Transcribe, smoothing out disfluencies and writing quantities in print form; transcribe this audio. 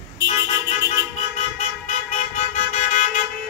(no speech)